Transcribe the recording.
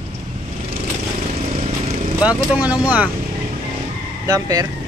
Bago tong ano mo ah. Damper.